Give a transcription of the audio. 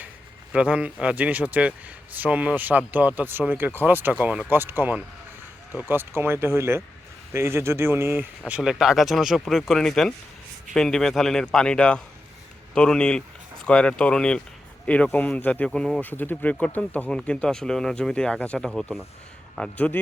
প্রধান জিনিস হচ্ছে শ্রম সাধ্য, অর্থাৎ শ্রমিকের খরচটা কমানো, কস্ট কমানো। তো কস্ট কমাইতে হইলে তো এই যে যদি উনি আসলে একটা আগাছানাশক প্রয়োগ করে নিতেন, পেন্ডিমেথালিনের পানিটা, তরুণীল, স্কয়ারের তরুণীল, এরকম জাতীয় কোনো ওষুধ যদি প্রয়োগ করতেন তখন কিন্তু আসলে ওনার জমিতে এই আগাছাটা হতো না। আর যদি